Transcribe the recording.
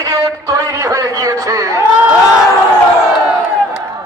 তৈরি হয়ে গিয়েছে।